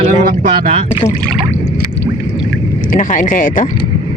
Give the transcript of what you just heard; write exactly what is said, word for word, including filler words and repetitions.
Walang pana. Ito. Kinakain kaya ito?